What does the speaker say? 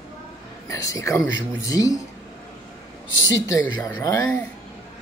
Mais c'est comme je vous dis, si tu exagères,